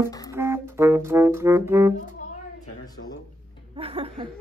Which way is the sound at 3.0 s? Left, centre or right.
Left.